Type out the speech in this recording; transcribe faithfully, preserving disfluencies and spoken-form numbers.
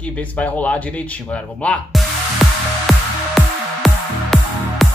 E ver se vai rolar direitinho, galera. Vamos lá?